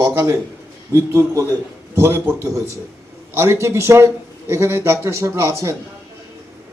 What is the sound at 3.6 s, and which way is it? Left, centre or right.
A man's voice, right.